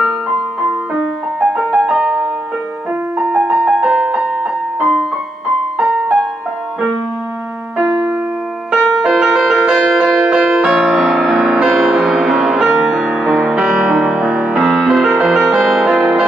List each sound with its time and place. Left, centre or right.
0.6 s music: centre
8.7 s music: centre
10.7 s music: centre
11.7 s music: centre
14.7 s music: centre